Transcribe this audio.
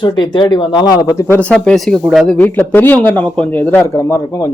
தேடி வந்தாலும் அதை பற்றி பெருசாக பேசிக்க கூடாது. வீட்டில் பெரியவங்க நமக்கு கொஞ்சம் எதிராக இருக்கிற மாதிரி இருக்கும். கொஞ்சம்.